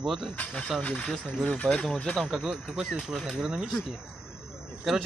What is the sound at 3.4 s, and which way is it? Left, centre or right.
Speech, centre.